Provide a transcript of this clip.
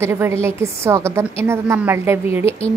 വീഡിയോയിലേക്ക് സ്വാഗതം. എന്നത് നമ്മളുടെ വീഡിയോ.